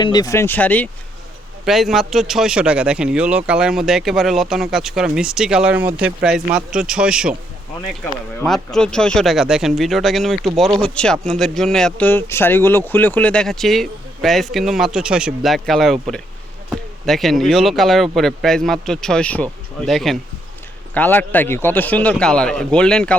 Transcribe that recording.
Different sari, price মাত্র 600 টাকা। দেখেন ইয়েলো কালারের মধ্যে একেবারে লতানো কাজ করা, মিষ্টি কালারের মধ্যে প্রাইস মাত্র 600। অনেক কালার ভাই, মাত্র 600 টাকা। দেখেন ভিডিওটা কিন্তু একটু বড় হচ্ছে আপনাদের জন্য, এত শাড়িগুলো খুলে খুলে দেখাচ্ছি। প্রাইস কিন্তু মাত্র 600। ব্ল্যাক কালারের উপরে দেখেন, ইয়েলো কালারের উপরে প্রাইস মাত্র 600। দেখেন কালারটা কি কত সুন্দর colour, golden colour.